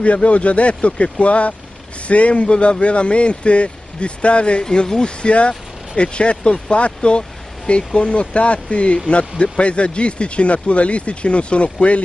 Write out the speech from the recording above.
Vi avevo già detto che qua sembra veramente di stare in Russia, eccetto il fatto che i connotati paesaggistici, naturalistici non sono quelli.